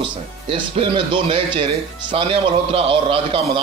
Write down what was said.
हैं। इस फिल्म में दो नए चेहरे सानिया मल्होत्रा और राधिका मदान।